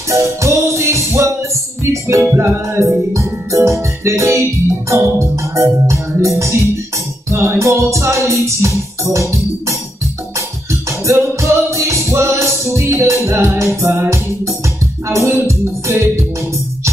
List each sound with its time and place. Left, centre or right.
0.1 s music: right